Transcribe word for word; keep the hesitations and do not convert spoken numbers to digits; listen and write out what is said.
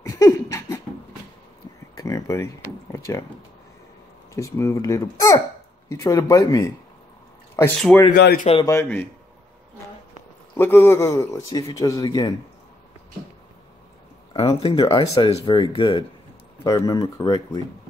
Come here, buddy. Watch out. Just move a little. Ah! He tried to bite me. I swear to God, he tried to bite me. Look, look, look, look, look. Let's see if he does it again. I don't think their eyesight is very good, if I remember correctly.